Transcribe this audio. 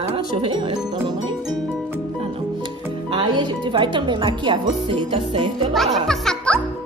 Deixa eu ver, olha aqui pra mamãe. Ah, não. Aí a gente vai também maquiar você, tá certo, Eloá? Pode passar pó?